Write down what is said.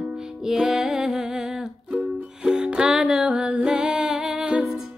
Yeah, I know I left.